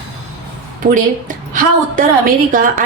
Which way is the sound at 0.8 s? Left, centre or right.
Right.